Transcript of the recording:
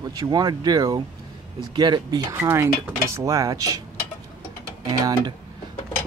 What you want to do is get it behind this latch and